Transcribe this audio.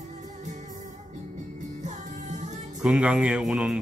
건강에 운은.